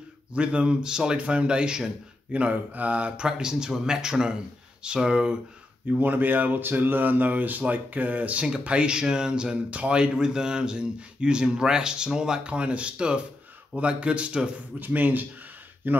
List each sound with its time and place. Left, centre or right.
0.3 s speech: right
1.1 s speech: right
2.3 s speech: right
5.9 s speech: right; by 12.4 s centre
12.4 s speech: right
14.8 s speech: right
15.8 s speech: right